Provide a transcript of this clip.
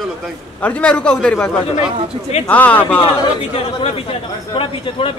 अर्जुन भाई रुको उधर ही, बस बस। हाँ बस। थोड़ा पीछे, थोड़ा पीछे, थोड़ा पीछे, थोड़ा।